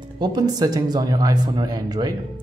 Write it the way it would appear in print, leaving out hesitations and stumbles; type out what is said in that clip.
Open settings on your iPhone or Android.